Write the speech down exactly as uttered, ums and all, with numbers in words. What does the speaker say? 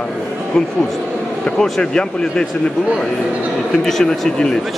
Конфуз. Такого ще в Ямполі, здається, не було, і, і тим більше на цій дільниці.